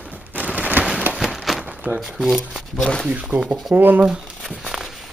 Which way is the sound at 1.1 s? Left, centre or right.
Centre.